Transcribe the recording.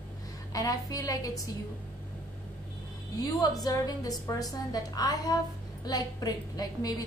And I feel like it's you. You observing this person that I have like pricked, like maybe.